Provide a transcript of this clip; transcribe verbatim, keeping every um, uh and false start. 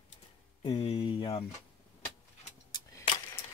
A um,